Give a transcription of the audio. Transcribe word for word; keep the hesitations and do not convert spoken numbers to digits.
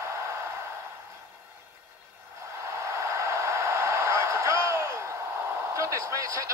Going for goal! Goodness me, it's hit the